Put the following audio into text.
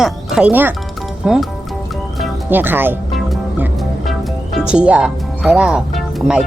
ใครเนี่ยหึ เนี่ยใคร เนี่ย ชี้เหรอใช่เปล่าทำไม